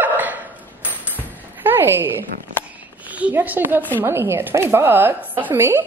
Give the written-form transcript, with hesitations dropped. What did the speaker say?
Hey, you actually got some money here. 20 bucks. Not for me?